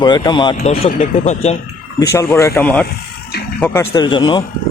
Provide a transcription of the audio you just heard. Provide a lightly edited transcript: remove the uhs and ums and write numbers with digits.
বড় একটা মাঠ, দর্শক দেখতে পাচ্ছেন, বিশাল বড় একটা মাঠ হকার্সদের জন্য।